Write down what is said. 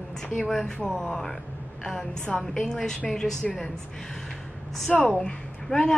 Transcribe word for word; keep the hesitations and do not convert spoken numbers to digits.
Even for um, some English major students. So right now.